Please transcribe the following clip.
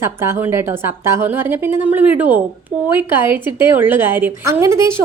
സപ്താഹം ഉണ്ട് കേട്ടോ. സപ്താഹം എന്ന് പറഞ്ഞാൽ പിന്നെ നമ്മൾ വിടുവോ? പോയി കഴിച്ചിട്ടേ ഉള്ളു കാര്യം. അങ്ങനെ ദേ.